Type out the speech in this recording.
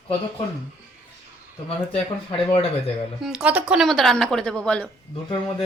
কতক্ষণ? তোমার হচ্ছে এখন 12:30 বেজে গেল। কতক্ষণের মধ্যে রান্না করে দেবো বলো? দুটোর মধ্যে।